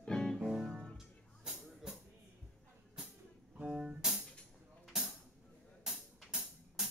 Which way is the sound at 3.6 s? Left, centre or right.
Centre.